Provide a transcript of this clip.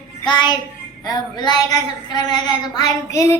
काय लाईक आणि सबस्क्राईब नाही करायचं, बाहेर गेले.